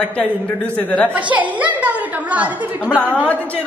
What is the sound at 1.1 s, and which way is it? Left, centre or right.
A woman's voice, centre.